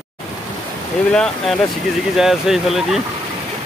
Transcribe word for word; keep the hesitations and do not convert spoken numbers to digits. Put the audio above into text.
এইবিলাক এহঁতে চিকি চিকি যাই আছে এইফালেদি।